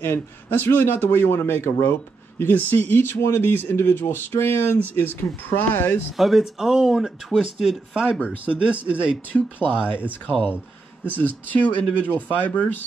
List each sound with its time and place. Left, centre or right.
0.0 s a man's voice: left
2.5 s a man's voice: left
6.1 s speech: centre
7.9 s speech: right
9.3 s speech: centre
9.7 s speech: right
10.2 s speech: left